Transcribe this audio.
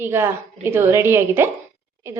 ಈಗ ಇದು ರೆಡಿಯಾಗಿದೆ. ಇದು.